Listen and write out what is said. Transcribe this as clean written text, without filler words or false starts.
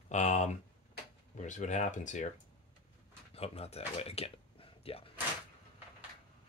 We're going to see what happens here. Oh, not that way again. Yeah.